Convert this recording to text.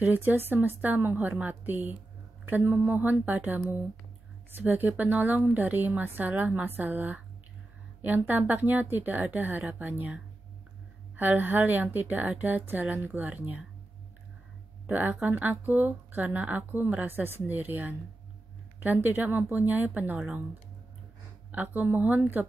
Gereja semesta menghormati dan memohon padamu sebagai penolong dari masalah-masalah yang tampaknya tidak ada harapannya, hal-hal yang tidak ada jalan keluarnya. Doakan aku karena aku merasa sendirian dan tidak mempunyai penolong. Aku mohon.